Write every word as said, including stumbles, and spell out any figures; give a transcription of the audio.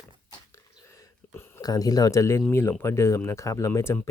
การที่เราจะเล่นมีดหลวงพ่อเดิมนะครับ เราไม่จำเป็น